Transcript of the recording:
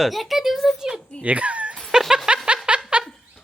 एका दिवसाची होती. एक.